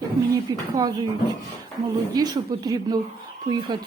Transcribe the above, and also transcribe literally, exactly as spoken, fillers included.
Мені підказують молоді, що потрібно поїхати.